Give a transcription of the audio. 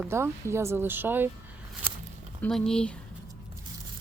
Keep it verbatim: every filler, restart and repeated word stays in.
Я залишаю на ній.